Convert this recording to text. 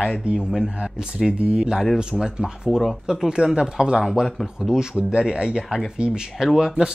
العادي ومنها ال 3D اللي عليه رسومات محفورة. تقدر تقول كده انت بتحافظ على موبايلك من الخدوش وتداري اي حاجة فيه مش حلوة. في نفس.